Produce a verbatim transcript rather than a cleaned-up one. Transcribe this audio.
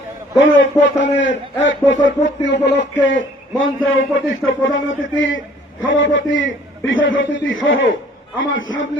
গণ অভ্যুত্থানের এক বছর পূর্তি উপলক্ষে মঞ্চে উপবিষ্ট প্রধান অতিথি, সভাপতি, বিশেষ অতিথি সহ আমার সামনে।